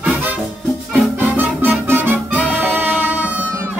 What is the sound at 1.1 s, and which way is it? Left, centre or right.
Music, right.